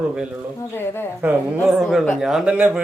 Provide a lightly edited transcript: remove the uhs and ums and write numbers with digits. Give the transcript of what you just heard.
രൂപയല്ലേ ഉള്ളൂ. അതെ അല്ലേ? 300 രൂപയുള്ളൂ. ഞാൻ തന്നെ.